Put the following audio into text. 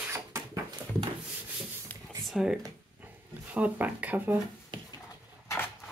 So, hardback cover.